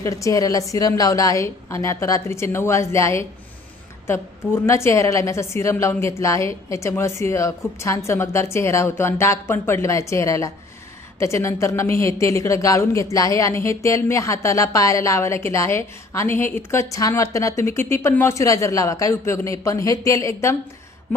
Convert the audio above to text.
इकडे चेहऱ्याला सिरम लावला आहे आणि आता रात्रीचे 9 वाजले आहे. तर पूर्ण चेहऱ्याला मी असा सिरम लावून घेतला आहे. याच्यामुळं खूप छान चमकदार चेहरा होतो आणि डाग पण पडले माझ्या चेहऱ्याला. त्याच्यानंतर ना मी हे तेल इकडं गाळून घेतलं आहे आणि हे तेल मी हाताला पायाला लावायला केलं आहे. आणि हे इतकं छान वाटतं ना, तुम्ही किती पण मॉइश्चरायझर लावा, काही उपयोग नाही, पण हे तेल एकदम.